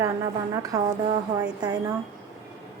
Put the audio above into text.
রান্না বান্না খাওয়া দাওয়া হয়, তাই না?